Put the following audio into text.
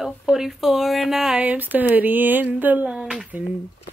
44 and I am studying the lungs and